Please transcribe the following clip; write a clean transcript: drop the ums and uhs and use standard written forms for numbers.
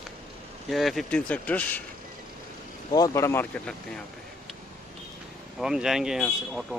ये 15 सेक्टर, बहुत बड़ा मार्केट लगते हैं यहाँ पे। अब हम जाएंगे यहाँ से ऑटो।